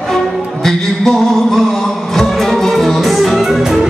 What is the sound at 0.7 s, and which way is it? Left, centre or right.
Music, centre.